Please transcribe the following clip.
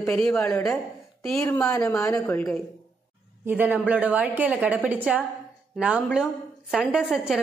பெரியவாளோட தீர்மானமான கொள்கை. இதை நம்மளோட வாழ்க்கையில கடைபிடிச்சா நாமளும் சண்டை சச்சரவு.